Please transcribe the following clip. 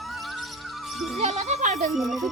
পারবেন।